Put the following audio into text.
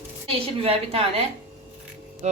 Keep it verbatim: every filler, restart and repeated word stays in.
Yeşil biber bir tane.